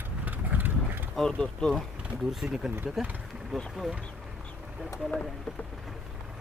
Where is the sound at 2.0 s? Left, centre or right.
Centre.